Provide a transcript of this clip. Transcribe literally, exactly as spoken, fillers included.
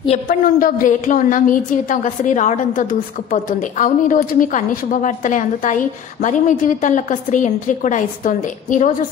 ఎప్పటి నుండో బ్రేక్లో ఉన్న మీ జీవితం ఒక స్త్రీ రావడంతో దూసుకుపోతుంది. అవును, ఈ రోజు మీకు అన్ని శుభవార్తలే అందుతాయి. మరియు మీ జీవితంలో ఒక స్త్రీ ఎంట్రీ కూడా ఇస్తుంది. ఈ రోజు.